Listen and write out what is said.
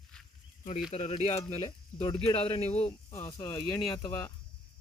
ನೋಡಿ, ಈ ಥರ ರೆಡಿ ಆದಮೇಲೆ ದೊಡ್ಡ ಗಿಡ ಆದರೆ ನೀವು ಏಣಿ ಅಥವಾ